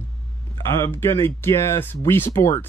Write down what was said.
I'm gonna guess Wii Sports.